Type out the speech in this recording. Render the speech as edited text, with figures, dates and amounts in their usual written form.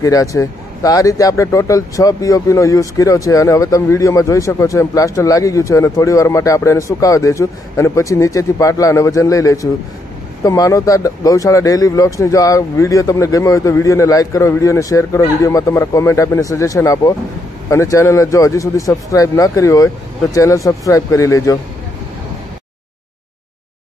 કર્યા છે. તો આ રીતે આપણે ટોટલ 6 પીઓપીનો યુઝ કર્યો છે. અને હવે તમે વિડીયોમાં જોઈ શકો છો એમ પ્લાસ્ટર લાગી ગયું છે અને થોડી વાર માટે આપણે એને સુકાવા દઈશું અને પછી નીચેથી પાટલા અને વજન લઈ લઈશું. તો માનવતા ગૌશાળા ડેલી વ્લોગ્સની જો આ વિડીયો તમને ગમ્યો હોય તો વિડીયોને લાઇક કરો, વિડીયોને શેર કરો, વિડીયોમાં તમારા કોમેન્ટ આપીને સજેશન આપો અને ચેનલને જો હજી સુધી સબસ્ક્રાઇબ ન કરી હોય તો ચેનલ સબસ્ક્રાઇબ કરી લેજો.